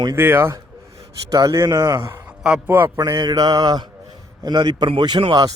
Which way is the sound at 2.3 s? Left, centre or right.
Centre.